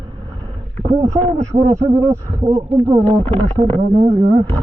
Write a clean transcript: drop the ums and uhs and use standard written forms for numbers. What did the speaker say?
Kumsalmış burası biraz. O böyle arkadaşlar, gördüğünüz gibi.